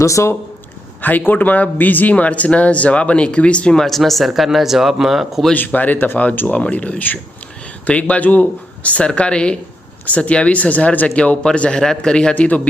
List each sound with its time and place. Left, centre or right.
0.0 s speech: left
1.3 s speech: left
3.7 s speech: centre
5.5 s a man's voice: left; by 12.3 s centre
12.3 s speech: left